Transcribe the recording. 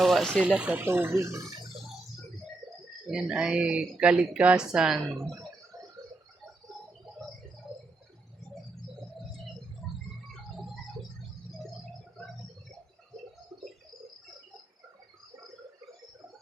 Sila sa tubig. Yan ay kalikasan.